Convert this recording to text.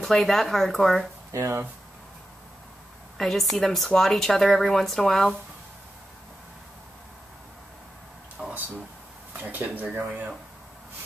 Play that hardcore. Yeah. I just see them swat each other every once in a while. Awesome. Our kittens are going out.